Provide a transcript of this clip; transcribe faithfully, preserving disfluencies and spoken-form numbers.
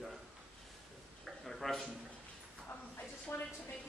Yeah. Got a question? Um, I just wanted to make